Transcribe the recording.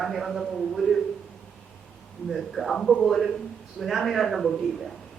വന്നപ്പോൾ ഒരു അമ്പ് പോലും സുനാമി കാരണം പൊട്ടിയില്ല.